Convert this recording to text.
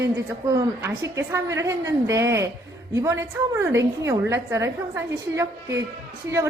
이제 조금 아쉽게 3위를 했는데 이번에 처음으로 랭킹에 올랐잖아요. 평상시 실력을